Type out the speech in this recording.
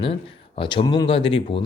전문가들이 보는.